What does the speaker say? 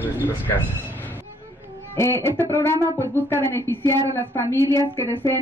Nuestras casas. Este programa pues busca beneficiar a las familias que deseen.